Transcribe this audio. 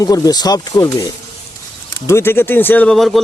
করবে, সফট করবে। 2 থেকে 3 সিরিয়াল ব্যবহার করলে।